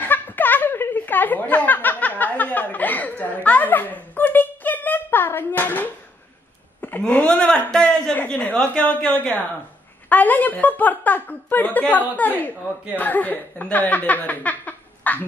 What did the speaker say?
കുടിക്കല്ലേ പറഞ്ഞാല്. 3 വട്ടായി ശപിക്കണേ. Okay okay okay. അല്ല, ഞാൻ ഇപ്പൊ പുറത്താക്കും, ഇപ്പൊ എടുത്ത് പുറത്തെറിയും. ഓക്കെ ഓക്കെ, എന്താ വേണ്ടേ പറയ്.